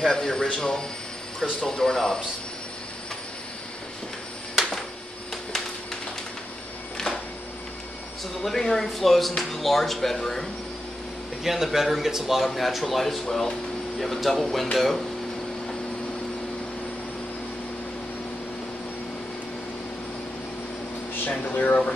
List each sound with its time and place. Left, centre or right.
0.0 s speech: centre
1.4 s speech: centre
8.4 s speech: centre
11.4 s a man's voice: centre
21.3 s speech: left